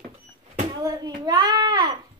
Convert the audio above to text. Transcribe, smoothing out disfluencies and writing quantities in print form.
Now let me ride.